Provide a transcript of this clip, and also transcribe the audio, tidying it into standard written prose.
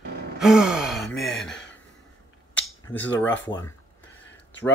Oh, man. This is a rough one. It's rough.